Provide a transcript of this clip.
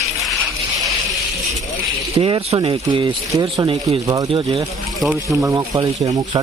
1321, 1321 ભાવ થયો છે. 24 નંબર મગફળી છે. અમુક.